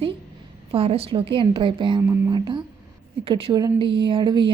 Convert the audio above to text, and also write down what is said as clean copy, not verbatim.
ఫారెస్ట్లోకి enter అయిపోయామన్నమాట. ఇక్కడ చూడండి, ఈ అడవి.